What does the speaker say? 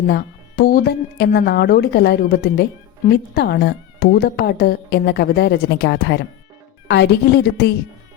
പൂതൻ എന്ന നാടോടി കലാരൂപത്തിന്റെ മിത്താണ് പൂതപ്പാട്ട് എന്ന കവിതാരചനയ്ക്ക് ആധാരം. അരികിലിരുത്തി.